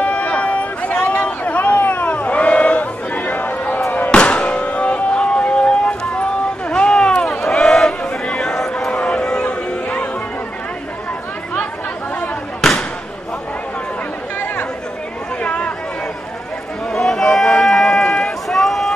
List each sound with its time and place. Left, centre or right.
0.0 s a sound: left
1.8 s chatter: left
4.1 s music: left
15.4 s chatter: left
16.9 s run: centre